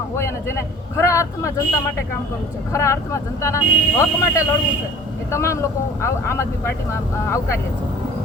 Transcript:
હોય અને જેને ખરા અર્થમાં જનતા માટે કામ કરવું છે, ખરા અર્થમાં જનતાના હક માટે લડવું છે, એ તમામ લોકો આમ આદમી પાર્ટીમાં આવકાર્ય છે.